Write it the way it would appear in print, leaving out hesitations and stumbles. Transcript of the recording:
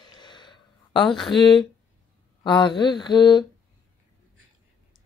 Аӷ, аӷ.